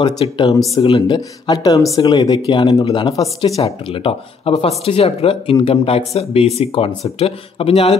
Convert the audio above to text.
കുറച്ച് ടേംസുകളുണ്ട്. ആ ടേംസുകൾ ഏതൊക്കെയാണെന്നുള്ളതാണ് ഫസ്റ്റ് ചാപ്റ്ററിൽ കേട്ടോ. അപ്പോൾ first chapter income tax basic concept. അപ്പോൾ ഞാൻ